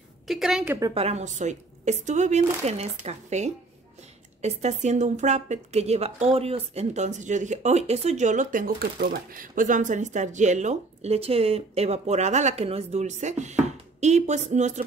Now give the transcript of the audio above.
¿Qué creen que preparamos hoy? Estuve viendo que Nescafé está haciendo un frappé que lleva Oreos. Entonces yo dije, hoy eso yo lo tengo que probar. Pues vamos a necesitar hielo, leche evaporada, la que no es dulce, y pues nuestro